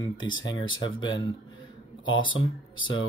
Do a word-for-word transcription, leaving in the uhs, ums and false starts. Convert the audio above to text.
These hangers have been awesome. So.